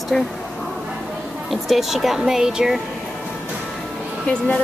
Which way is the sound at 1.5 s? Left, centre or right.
Centre.